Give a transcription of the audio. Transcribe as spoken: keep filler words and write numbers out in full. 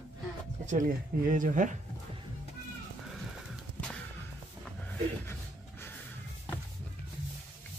तो चलिए ये जो है।